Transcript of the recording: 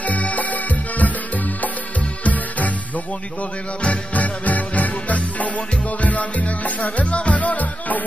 Lo bonito de la vida hay que saberlo disfrutar. Lo bonito de la vida hay que saberlo valorar. Lo